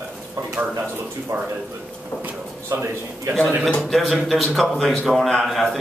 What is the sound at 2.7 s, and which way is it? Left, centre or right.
Speech, right.